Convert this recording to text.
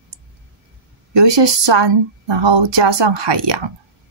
有一些山，然后加上海洋。